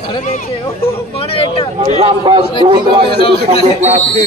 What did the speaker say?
রামবাস যুব সমাজ সংঘ ক্লাব।